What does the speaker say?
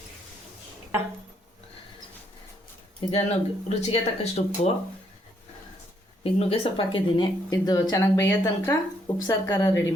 ಈಗ ರುಚಿಗೆ ತಕ್ಕಷ್ಟು ಉಪ್ಪು. ಈಗ ನುಗ್ಗೆ ಸೊಪ್ಪು ಹಾಕಿದ್ದೀನಿ. ಇದು ಚೆನ್ನಾಗಿ ಬೇಯೋ ತನಕ ಉಪ್ಪು ಸಾರು ಖಾರ ರೆಡಿ.